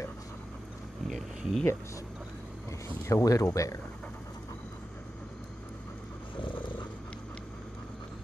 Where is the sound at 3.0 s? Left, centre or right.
Left.